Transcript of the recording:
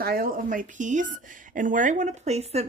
Style of my piece, and where I want to place them.